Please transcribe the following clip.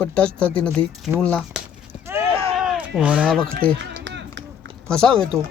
Touch થતી નથી મેહુલના. ઓર આ વખતે ફસાવ્યો હતો.